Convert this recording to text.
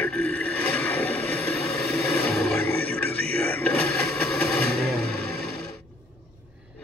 I'm with you to the end.